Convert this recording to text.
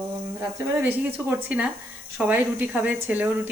রাত্রেবেলা বেশি কিছু করছি না, সবাই রুটি খাবে, ছেলেও রুটি।